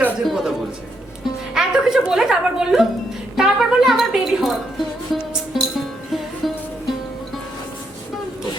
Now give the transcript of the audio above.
চার্জের কথা বলছে। এত কিছু বলে তারপর বললো আমার বেবি হওয়ার কথা।